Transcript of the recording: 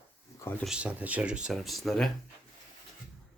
Koridor hissəni təkrar göstərim sizlərə.